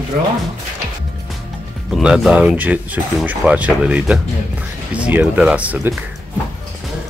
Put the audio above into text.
Bunlar daha önce sökülmüş parçalarıydı. Biz yarıda rastladık.